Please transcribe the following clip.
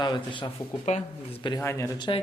Ставити шафу купе, зберігання речей.